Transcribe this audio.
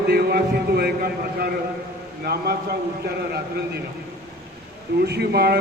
देवासी तो एका प्रकार, नामाचा उच्चार रात्रंदिन. तुळशी माळ.